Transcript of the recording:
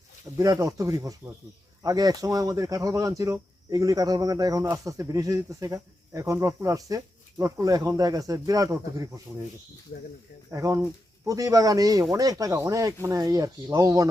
বিরাট অর্থকরী ফসল আর কি। আগে এক সময় আমাদের কাঁঠাল বাগান ছিল, এগুলি কাঁঠাল বাগানটা এখন আস্তে আস্তে বিনিশ হয়ে যেতেছে। এখন লটকল আসছে, লটকল এখন দেখা গেছে বিরাট অর্থকরী ফসল হয়ে গেছে। এখন প্রতি বাগানেই অনেক টাকা, অনেক মানে এই আর কি লাভবান।